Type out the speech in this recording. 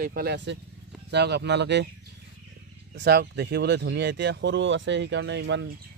এইফালে আছে, চাওক আপোনালোকে, চাওক, দেখিবলৈ ধুনীয়া। এতিয়া সৰু আছে, সেইকাৰণে ইমান।